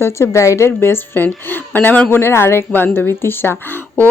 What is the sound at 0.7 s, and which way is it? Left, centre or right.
A woman's voice, left.